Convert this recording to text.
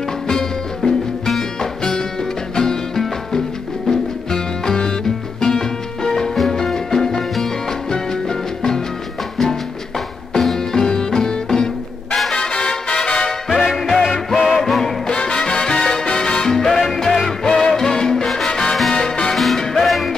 Prende el fuego, prende el fuego, prende.